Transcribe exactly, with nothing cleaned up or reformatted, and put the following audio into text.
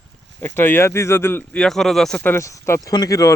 একটা ইয়া দিয়ে যদি ইয়া করা যাচ্ছে, তাহলে তাৎক্ষণিকই রস।